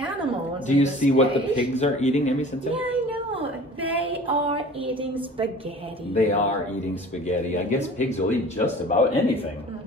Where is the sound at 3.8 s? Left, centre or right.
Centre.